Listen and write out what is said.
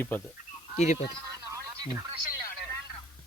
20. 20.